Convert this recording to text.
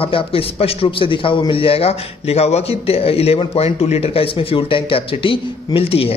पे आपको स्पष्ट रूप से दिखा हुआ मिल जाएगा, लिखा हुआ कि 11.2 लीटर का इसमें fuel tank capacity मिलती है।